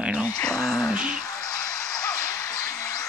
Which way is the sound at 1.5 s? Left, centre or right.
Left.